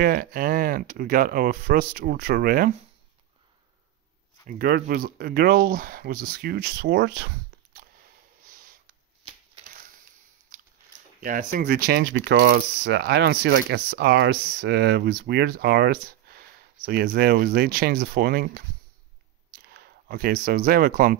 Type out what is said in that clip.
And we got our first ultra rare. A girl with this huge sword. Yeah, I think they changed because I don't see like SRs with weird art. So yeah, they changed the foiling. Okay, so they were clumped.